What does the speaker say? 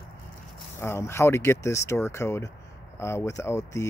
How to get this door code without the